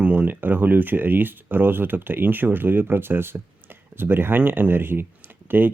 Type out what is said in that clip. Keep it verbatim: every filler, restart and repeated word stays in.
Гормони, регулюючи ріст, розвиток та інші важливі процеси. Зберігання енергії. Деякі